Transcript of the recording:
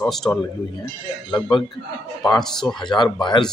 100 stall लगी हुई हैं, लगभग 500,000 बायर्स।